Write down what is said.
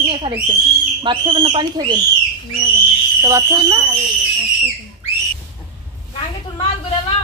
নিয়ে খাইছেন? ভাত খাবেন না পানি খাবেন? তো ভাত খাবেন না? গাঙ্গে তোর মাছ ধরে।